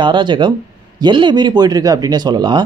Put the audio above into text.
அராஜகம் எல்லை மீறி போயிட்டு இருக்கு அப்படின்னே சொல்லலாம்.